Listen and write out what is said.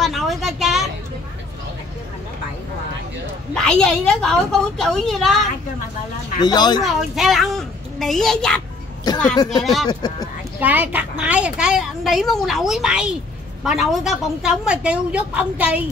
Bà nội ta chết. Bậy gì đó rồi cô chửi gì đó. Gì rồi? Rồi xe lăn đĩ dách làm vậy đó. Cái cắt máy cái đĩ mà nội mày. Bà nội tao còn sống mày kêu giúp ông chi.